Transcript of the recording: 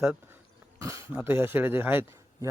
आता ह्या शेळ्या ज्या आहेत.